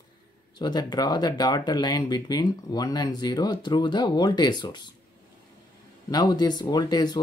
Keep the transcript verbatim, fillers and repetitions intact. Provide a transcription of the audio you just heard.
So that draw the dotted line between one and zero through the voltage source. Now this voltage source.